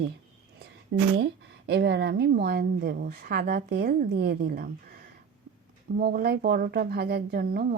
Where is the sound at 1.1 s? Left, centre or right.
Right.